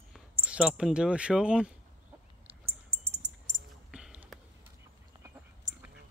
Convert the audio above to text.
Stop and do a short one.